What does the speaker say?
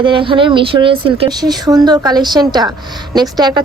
এখানে মিশরীয় সিল্কের সেই সুন্দর কালেকশনটা। নেক্সট একটা।